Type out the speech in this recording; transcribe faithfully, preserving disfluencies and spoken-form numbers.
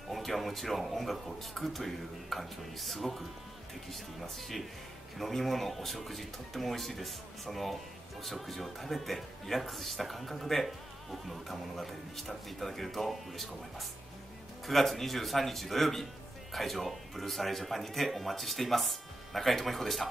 音響はもちろん音楽を聴くという環境にすごく適していますし、飲み物、お食事とっても美味しいです。そのお食事を食べてリラックスした感覚で僕の歌物語に浸っていただけると嬉しく思います。くがつにじゅうさんにち土曜日、会場ブルースアレイジャパンにてお待ちしています。中井智彦でした。